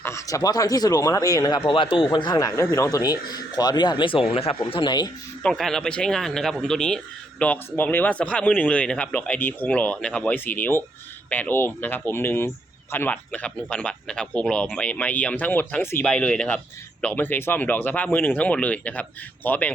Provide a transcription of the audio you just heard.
เฉพาะท่านที่สะดวกมารับเองนะครับเพราะว่าตู้ค่อนข้างหนักด้วยพี่น้องตัวนี้ขออนุญาตไม่ส่งนะครับ ผมท่านไหนต้องการเอาไปใช้งานนะครับ ผมตัวนี้ดอกบอกเลยว่าสภาพมือหนึ่งเลยนะครับดอก ID โครงหล่อนะครับไว้4นิ้ว 8 โอห์มนะครับผม1,000 วัตต์นะครับ1,000 วัตต์นะครับโครงหล่อไม้เอี่ยมทั้งหมดทั้ง4ใบเลยนะครับดอกไม่เคยซ่อมดอกสภาพมือหนึ่งทั้งหมดเลยนะครับขอแบ่ง